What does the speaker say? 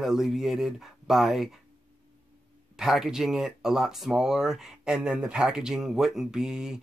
Alleviated by packaging it a lot smaller, and then the packaging wouldn't be